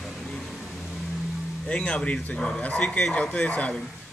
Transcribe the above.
En abril, señores. Así que ya ustedes saben.